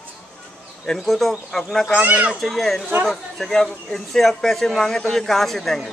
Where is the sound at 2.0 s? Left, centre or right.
Right.